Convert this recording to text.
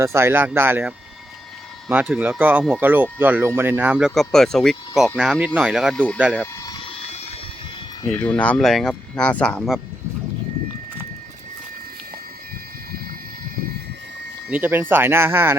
อร์ไซค์ลากได้เลยครับ มาถึงแล้วก็เอาหัวกะโหลกหย่อนลงมาในน้ำแล้วก็เปิดสวิตช์กรอกน้ำนิดหน่อยแล้วก็ดูดได้เลยครับ นี่ดูน้ำแรงครับหน้า3ครับ อันนี้จะเป็นสายหน้า5นะ